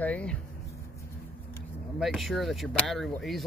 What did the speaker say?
Okay. Make sure that your battery will easily